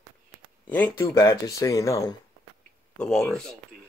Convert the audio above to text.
You ain't too bad, just so you know. The Walrus.